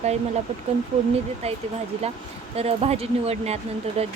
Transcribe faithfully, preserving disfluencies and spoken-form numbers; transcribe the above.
सकाळी मला पटकन फोडणी देता येते भाजीला. तर भाजी निवडण्यात नंतर.